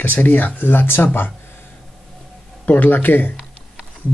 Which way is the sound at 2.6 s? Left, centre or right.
Left.